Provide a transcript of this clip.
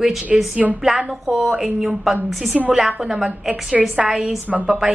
Which is yung plano ko and yung pagsisimula ko na mag-exercise, magpapayat.